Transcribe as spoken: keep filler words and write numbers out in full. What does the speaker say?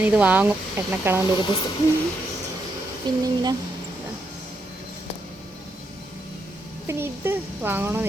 ഇത് വാങ്ങും ഏട്ടനെ കാണാൻ ഒരു ദിവസം. പിന്നെ ഇങ്ങനെ പിന്നെ ഇത് വാങ്ങണമെന്ന്.